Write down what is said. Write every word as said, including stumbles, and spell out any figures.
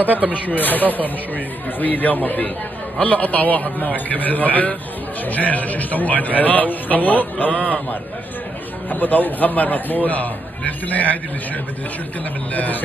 بطاطا مشوية، بطاطا مشوية. مشوية اليوم ما في. هلا قطع واحد معه. شيش شيش طاووق هيدا. آه، طاووق طاووق؟ طاووق مخمر. حبه طاووق مخمر مطمور. لا، قلت لها هيدي اللي شو بدي شو قلت لها بال.